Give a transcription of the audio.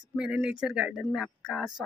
मेरे nature garden में आपका स्वागत।